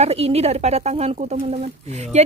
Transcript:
Ini daripada tanganku, teman-teman. Iya.